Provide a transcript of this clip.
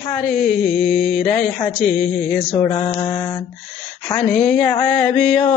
Xariiray xajiin sudhaan xaniya ceebiyo.